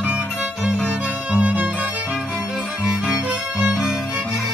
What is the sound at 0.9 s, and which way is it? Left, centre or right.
Music, right.